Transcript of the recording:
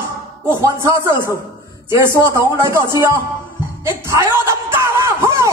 我翻查做错，这个山童来到这，连抬我都毋敢啊！好。